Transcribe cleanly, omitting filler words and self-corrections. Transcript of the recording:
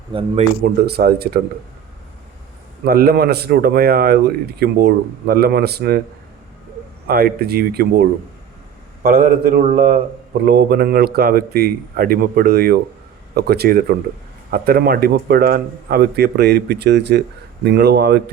നന്മയും കൊണ്ട് സാധിച്ചിട്ടുണ്ട്. നല്ല മനസ്സിനുടമയായിരിക്കുമ്പോഴും നല്ല മനസ്സിന് ആയിട്ട് ജീവിക്കുമ്പോഴും പലതരത്തിലുള്ള പ്രലോഭനങ്ങൾക്ക് ആ വ്യക്തി അടിമപ്പെടുകയോ ഒക്കെ ചെയ്തിട്ടുണ്ട്. അത്തരം അടിമപ്പെടാൻ ആ വ്യക്തിയെ പ്രേരിപ്പിച്ചത് നിങ്ങളും ആ വ്യക്തി.